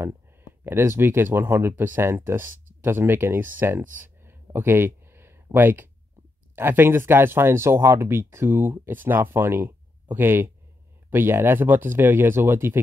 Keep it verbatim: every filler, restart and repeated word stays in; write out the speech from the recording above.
Yeah, this week is one hundred percent. This doesn't make any sense. Okay, like, I think this guy's trying so hard to be cool. It's not funny. Okay, but yeah, that's about this video here. So what do you think?